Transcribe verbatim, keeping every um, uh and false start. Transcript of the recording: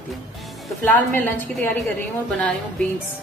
तो फिलहाल मैं लंच की तैयारी कर रही हूँ और बना रही हूँ बीन्स।